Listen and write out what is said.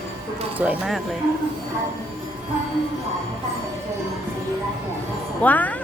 สวยมากเลย ว้าว